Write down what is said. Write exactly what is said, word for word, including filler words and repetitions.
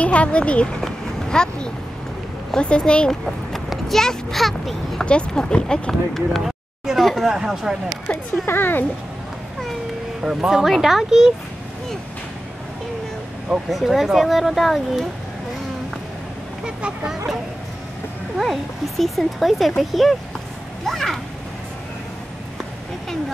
You have with you? Puppy. What's his name? Just Puppy. Just Puppy. Okay. Hey, get, on. Get off of that house right now. What'd you find? Her mama. Some more doggies? Yeah. Okay. She loves her little doggy. Mm. Put back on there. What? You see some toys over here? Yeah. We can go.